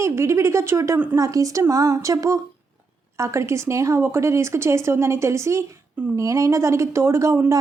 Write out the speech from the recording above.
విడివిడిగా చూడటం నాకు ఇష్టమా చెప్పు? అక్కడికి స్నేహ ఒకటే రిస్క్ చేస్తోందని తెలిసి నేనైనా దానికి తోడుగా ఉండాలి.